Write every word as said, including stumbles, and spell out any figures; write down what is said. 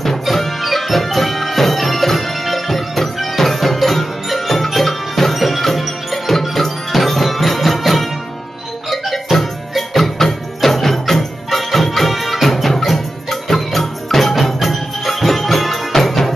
(no speech)